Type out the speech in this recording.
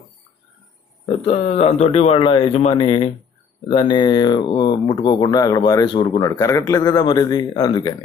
దాంతో వాళ్ళ యజమాని దాన్ని ముట్టుకోకుండా అక్కడ బారేసి ఊరుకున్నాడు. కరగట్లేదు కదా మరి ఇది, అందుకని.